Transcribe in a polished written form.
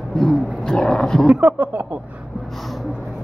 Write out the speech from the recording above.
No.